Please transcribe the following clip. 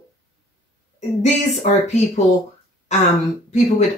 These are people, people with